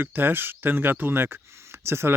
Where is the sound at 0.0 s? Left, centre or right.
Right.